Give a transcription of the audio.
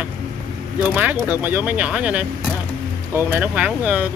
Vô máy cũng được mà vô máy nhỏ nha anh em. Đó. Cuồng này nó khoảng.